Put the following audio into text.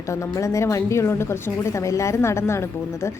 കേട്ടോ. നമ്മളന്നേരം വണ്ടിയുള്ളതുകൊണ്ട് കുറച്ചും കൂടി എല്ലാവരും നടന്നാണ് പോകുന്നത്.